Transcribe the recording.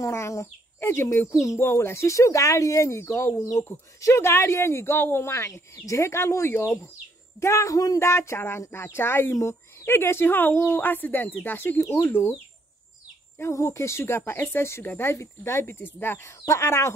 Ṅụrụ aṅụ. Eji m ekwu mgbe ọbụla shi shuga arị enyi gị ọwụ nwoke, shuga arị enyi gị ọwụ nwaanyị, jee gala ụyọ ọgwụ, gaa hụ ndị achara mkpacha imo. Ị ga-echi ha ọwụ accident dashi gị olo ya hụ oke shuga pa excess sugar diabetes da paghara ahụ.